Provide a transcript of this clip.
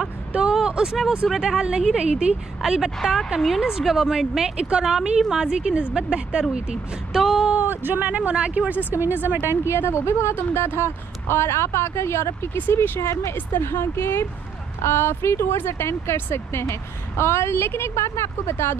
तो उसमें वो सूरत हाल नहीं रही थी। अलबत्ता कम्युनिस्ट गवर्नमेंट में इकोनॉमी माजी की निस्बत बेहतर हुई थी। तो जो मैंने monarchy versus communism attend किया था वो भी बहुत उम्दा था। और आप आकर यूरोप के किसी भी शहर में इस तरह के free tours attend कर सकते हैं। और लेकिन एक बात मैं आपको बता दूँ।